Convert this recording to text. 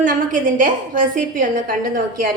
നമുക്കിതിന്റെ recipe ഒന്ന് കണ്ടു നോക്കിയാൽ.